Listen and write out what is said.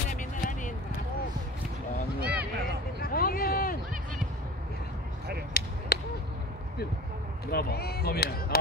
Bravo, kom igjen.